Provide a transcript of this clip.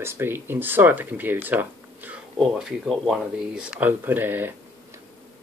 USB inside the computer, or if you've got one of these open air.